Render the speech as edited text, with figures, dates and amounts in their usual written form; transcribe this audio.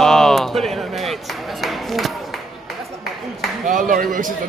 Oh. Put it in a net. Oh, Laurie Wilson's.